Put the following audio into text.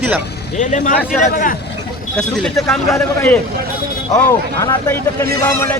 दिला? हे लय महाग दिले बघा. कसं दिलं? चुकीचं काम झालं बघा हे. हो, आणि आता इथं कमी भाव म्हणलाय.